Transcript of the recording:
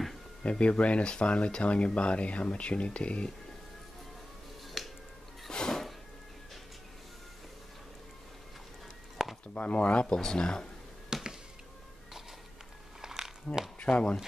Maybe your brain is finally telling your body how much you need to eat. I'll have to buy more apples now. Yeah, try one.